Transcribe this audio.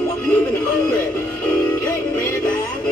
Wasn't even hungry. Take me back.